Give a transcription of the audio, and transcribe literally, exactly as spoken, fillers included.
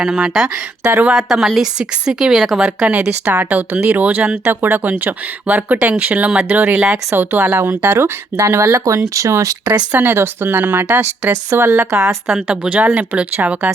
అనమాట. తరువాత మళ్ళీ సిక్స్కి వీళ్ళకి వర్క్ అనేది స్టార్ట్ అవుతుంది. ఈ రోజంతా కూడా కొంచెం వర్క్ టెన్షన్లో మధ్యలో రిలాక్స్ అవుతూ అలా ఉంటారు. దానివల్ల కొంచెం స్ట్రెస్ అనేది వస్తుందన్నమాట. స్ట్రెస్ వల్ల కాస్తంత భుజాల నొప్పులు వచ్చే అవకాశం.